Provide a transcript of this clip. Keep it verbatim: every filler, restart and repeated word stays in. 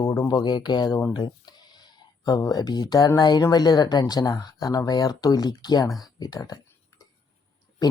ചൂടും പുകയൊക്കെ ആയതുകൊണ്ട് ഇപ്പോൾ ബീത്തേട്ടനായാലും വലിയ ടെൻഷനാണ്, കാരണം വിയർത്തൊലിക്കുകയാണ് ബീത്തേട്ടൻ.